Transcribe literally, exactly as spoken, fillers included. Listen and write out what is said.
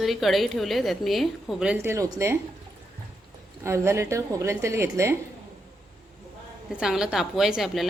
तरी कढई ठेवले, त्यात मी खोबरेल तेल ओतले. अर्धा लिटर खोबरेल तेल घेतले. ते चांगलं तापवायचं आहे आपल्याला.